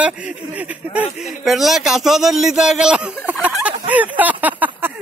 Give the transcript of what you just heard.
ପେଟଲା କାଶ ଧରିଲି ତ ଏକଲା।